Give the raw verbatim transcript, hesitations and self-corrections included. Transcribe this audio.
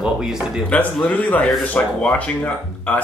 What we used to do. That's literally like, they're just like watching us.